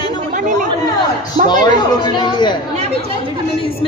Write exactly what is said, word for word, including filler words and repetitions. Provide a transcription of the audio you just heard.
बाबा लोग ने नहीं लिया है। ऑलरेडी मैंने इसमें।